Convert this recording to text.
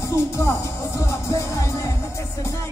Sunkaan, ois olla peräinen. Mä teen sen näin.